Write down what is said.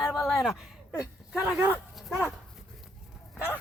আর পারলাই না। খারা খারা খারা।